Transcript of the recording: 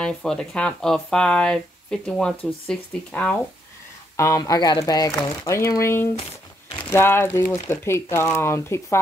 For the count of 5, 51 to 60 count. I got a bag of onion rings. Guys, these was the pick 5.